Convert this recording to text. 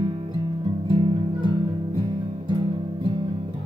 (no speech)